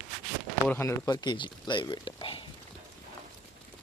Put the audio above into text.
400 per kg live weight.